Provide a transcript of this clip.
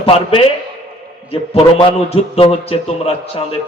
পারবে যে পরমাণু যুদ্ধ হচ্ছে, তোমরা চাঁদে।